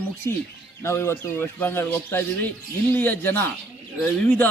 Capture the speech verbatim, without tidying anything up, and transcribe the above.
ಮುಗಿಸಿ ನಾವು ಇವತ್ತು ವೆಸ್ಟ್ ಬೆಂಗಾಲ್ಗೆ ಹೋಗ್ತಾ ಇದ್ದೀವಿ. ಇಲ್ಲಿಯ ಜನ ವಿವಿಧ.